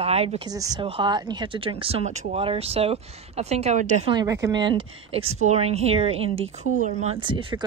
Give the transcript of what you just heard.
Because it's so hot and you have to drink so much water. So I think I would definitely recommend exploring here in the cooler months if you're